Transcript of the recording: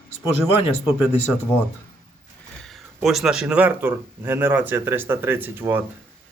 Споживання 150 Вт. Ось наш інвертор, генерація 330 Вт.